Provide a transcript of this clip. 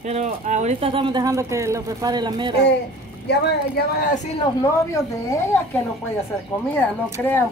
Pero ahorita estamos dejando que lo prepare la mera. Ya van a decir los novios de ella que no puede hacer comida, no crean.